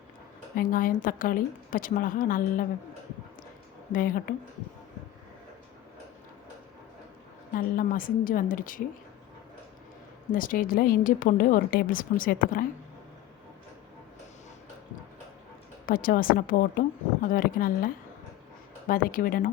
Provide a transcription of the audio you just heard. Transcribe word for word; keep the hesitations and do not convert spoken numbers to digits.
வெங்காயம், தக்காளி, பச்சை மிளகா நல்லா வேகட்டும். நல்லா மசிஞ்சு வந்துடுச்சு. இந்த ஸ்டேஜில் இஞ்சி பூண்டு ஒரு டேபிள் ஸ்பூன் சேர்த்துக்கிறேன். பச்சை வாசனை போகட்டும், அது வரைக்கும் நல்லா வதக்கி விடணும்.